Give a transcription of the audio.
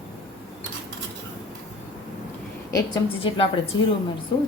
1 ચમચી જેટલું આપણે જીરું ઉમેરશું.